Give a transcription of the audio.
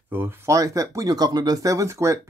So 5 step, put in your calculator, 7 squared.